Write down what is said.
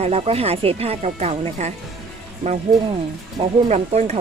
เราก็หาเศษผ้าเก่าๆนะคะ มาหุ้มลำต้นเขา